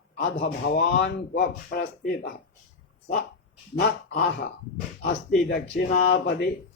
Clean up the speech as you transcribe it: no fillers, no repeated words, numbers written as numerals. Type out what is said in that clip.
అధ భవాన్ క్వ ప్రస్థితః? స న ఆహ అస్తి దక్షిణాపదే.